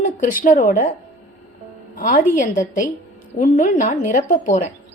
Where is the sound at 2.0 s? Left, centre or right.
Left.